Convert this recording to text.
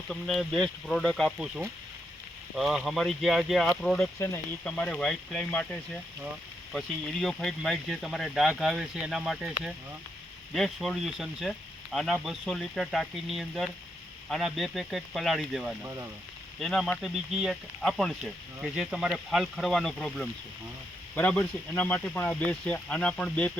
તમને best product આપું છું. અમારી જે આજે આ પ્રોડક્ટ છે ને, એ તમારે વ્હાઇટ ફ્લાય માટે છે. પછી ઇરિયોફાઇડ માઇટ જે તમારે ડાઘ આવે છે એના માટે છે. બેસ્ટ સોલ્યુશન છે. આના 200 લીટર ટાંકીની અંદર આના બે પેકેટ પલાળી દેવાના. એના માટે બીજી એક આ પણ છે કે જે તમારે ફાલ ખરવાનો પ્રોબ્લેમ છે, બરાબર છે, એના માટે પણ આ બેસ્ટ છે. આના પણ બે.